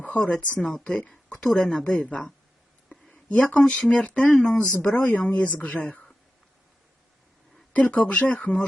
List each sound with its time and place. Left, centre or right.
0.0 s speech: left
0.9 s speech: centre
1.9 s speech: left
3.1 s a sound: left
3.6 s speech: centre
7.7 s speech: left